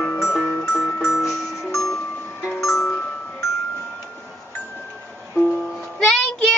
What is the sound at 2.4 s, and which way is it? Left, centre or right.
Music, left.